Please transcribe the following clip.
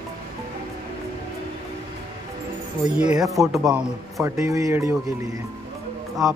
और ये है फुट बाम, फटी हुई एड़ियों के लिए। आप।